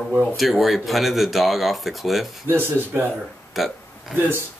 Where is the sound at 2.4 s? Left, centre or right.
Right.